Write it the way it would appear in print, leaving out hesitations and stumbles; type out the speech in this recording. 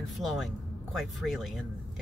Flowing quite freely in